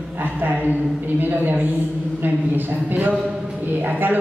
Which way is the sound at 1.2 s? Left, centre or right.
Right.